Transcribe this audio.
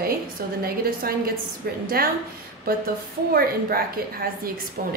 So the negative sign gets written down, but the 4 in bracket has the exponent.